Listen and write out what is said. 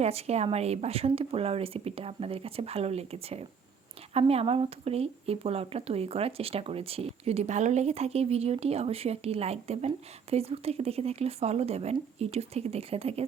আজকে আমার এই বাসন্তী পোলাও রেসিপিটা আপনাদের কাছে ভালো লেগেছে। আমি আমার মতো করেই এই পোলাওটা তৈরি করার চেষ্টা করেছি। যদি ভালো লেগে থাকে এই ভিডিওটি অবশ্যই একটি লাইক দেবেন, ফেসবুক থেকে দেখে থাকলে ফলো দেবেন, ইউটিউব থেকে দেখে থাকে।